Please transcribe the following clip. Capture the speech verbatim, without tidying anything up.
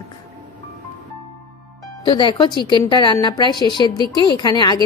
তো দেখো চিকেনটা রান্না প্রায় শেষের দিকে। এখানে আগে।